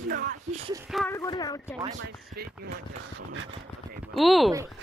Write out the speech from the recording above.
Not. He's just trying to go to mountains. Why am I speaking like this? Okay, well, Ooh.